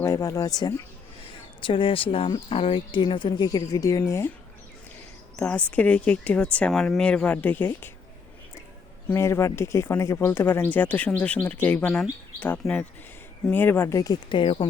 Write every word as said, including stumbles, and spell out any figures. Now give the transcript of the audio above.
সবাই ভালো আছেন। চলে আসলাম আরও একটি নতুন কেকের ভিডিও নিয়ে। তো আজকের এই কেকটি হচ্ছে আমার মেয়ের বার্থডে কেক। মেয়ের বার্থডে কেক, অনেকে বলতে পারেন যে এত সুন্দর সুন্দর কেক বানান, তো আপনার মেয়ের বার্থডে কেকটা এরকম।